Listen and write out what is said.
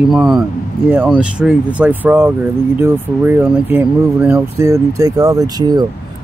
Yeah, on the street, it's like Frogger. You do it for real, and they can't move and they hold still, and you take all the chill.